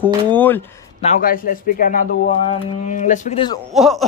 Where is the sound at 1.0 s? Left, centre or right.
Left.